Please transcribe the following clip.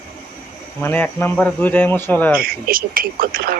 মানে এক নাম্বারে দুইটা ইমো চলে আর কি। এসব ঠিক করতে পারবো।